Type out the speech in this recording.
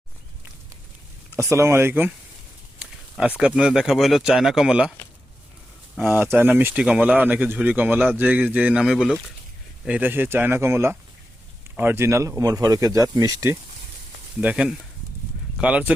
আসসালামু আলাইকুম। আজকে আপনাদের দেখাবো হলো চায়না কমলা, চায়না মিষ্টি কমলা, অনেকে ঝুরি কমলা, যে যে নামে বলুক, এটা সেই চায়না কমলা, অরিজিনাল ওমর ফারুকের জাত, মিষ্টি। দেখেন কালার।